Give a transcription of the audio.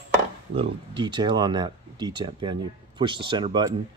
Little detail on that detent pin. You push the center button.